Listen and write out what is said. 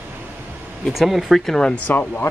Did someone freaking run salt water?